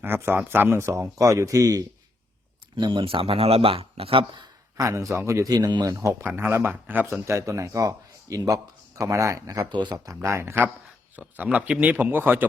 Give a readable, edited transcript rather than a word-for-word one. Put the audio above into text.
นะครับ312ก็อยู่ที่ 13,500 บาทนะครับ512ก็อยู่ที่ 16,500 บาทนะครับ สนใจตัวไหนก็ inbox เข้ามาได้นะครับ โทรสอบถามได้นะครับ สำหรับคลิปนี้ผมก็ขอจบ